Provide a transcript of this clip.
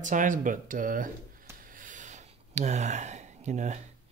Size, but you know.